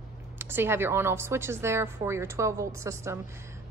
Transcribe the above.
So you have your on-off switches there for your 12-volt system.